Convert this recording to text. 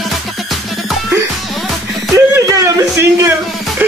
এর লিগে আমি সিঙ্গেল।